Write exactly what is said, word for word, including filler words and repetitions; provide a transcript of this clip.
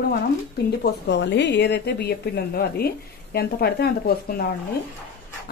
ఇప్పుడు మనం పిండి పోసుకోవాలి. ఏదైతే బియ్యం పిండి ఉందో అది ఎంత పడితే అంత పోసుకుందామండి.